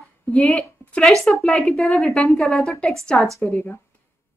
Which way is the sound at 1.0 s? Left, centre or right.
Centre.